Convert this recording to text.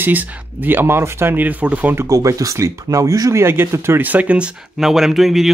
This is the amount of time needed for the phone to go back to sleep. Now, usually I get to 30 seconds. Now, when I'm doing videos